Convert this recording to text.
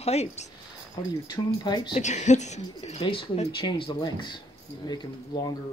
Pipes? How do you tune pipes? Basically, you change the lengths. You make them longer.